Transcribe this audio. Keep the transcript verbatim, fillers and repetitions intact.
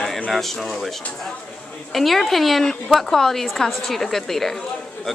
And international relations. In your opinion, what qualities constitute a good leader? A